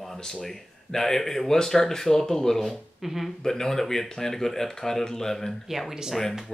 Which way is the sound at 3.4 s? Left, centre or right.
Centre.